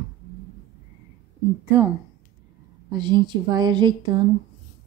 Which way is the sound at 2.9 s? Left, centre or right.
Centre.